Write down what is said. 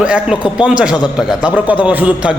1,50,000 টাকা। তারপরে কথা বলার সুযোগ থাকবে।